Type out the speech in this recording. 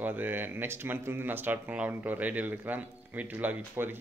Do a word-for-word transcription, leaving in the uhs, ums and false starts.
அது நெக்ஸ்ட் மந்த்லேருந்து நான் ஸ்டார்ட் பண்ணலாம் அப்படின்ற ஒரு ஐடியாவில் இருக்கிறேன். வீட்டு விலாக் இப்போதைக்கு.